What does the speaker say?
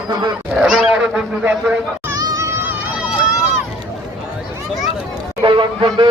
এবং আরো উপস্থিত আছেন কল্যাণ।